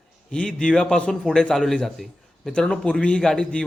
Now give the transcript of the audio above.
ही दिव्यापासून पुढे चालवली जाते. मित्रांनो, पूर्वी ही गाडी.